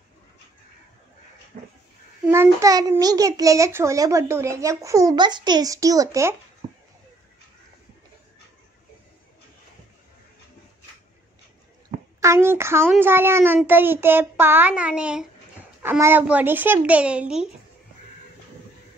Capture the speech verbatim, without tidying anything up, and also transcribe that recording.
नंतर मी घेतलेले छोले भटुरे जे खूपच टेस्टी होते. आणि खाऊन झाल्यानंतर इथे पान आणि आम्हाला बडीशेप दिलेली.